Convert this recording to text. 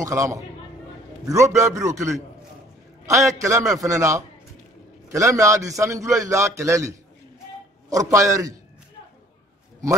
Kalama bureau bɛɛ bureau kelen. An ye kɛlɛ mɛn fɛnɛ na, kɛlɛ mɛn y'a di sanijula la kɛlɛ le orpailleur.